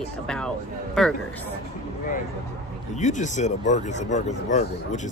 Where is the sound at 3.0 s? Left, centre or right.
Left.